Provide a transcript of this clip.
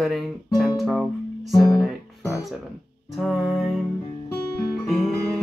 13, 10, 12, 7, 8, 5, 7. Time.